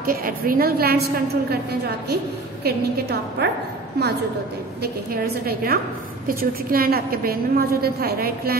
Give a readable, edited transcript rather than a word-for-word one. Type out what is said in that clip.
आपके adrenal glands control करते हैं जो आपकी किडनी के टॉप पर मौजूद होते हैं। देखिए, here is a diagram. Pituitary gland आपके ब्रेन में मौजूद है, थायराइड ग्लैंड।